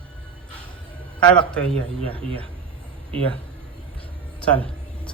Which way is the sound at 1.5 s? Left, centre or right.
Centre.